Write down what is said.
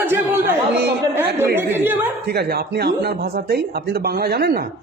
যে বলবে। একদম দেখে নিয়ে এবার। ঠিক আছে, আপনি আপনার ভাষাতেই, আপনি তো বাংলা জানেন না।